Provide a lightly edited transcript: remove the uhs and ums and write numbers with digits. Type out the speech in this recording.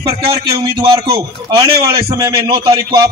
प्रकार के उम्मीदवार को आने वाले समय में 9 तारीख को आप।